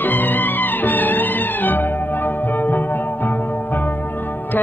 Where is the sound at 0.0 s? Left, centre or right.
Left.